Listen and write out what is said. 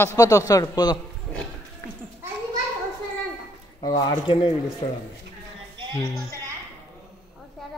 పశుపతి వస్తాడు, పోదాం. ఆడికనే పిలుస్తాడు.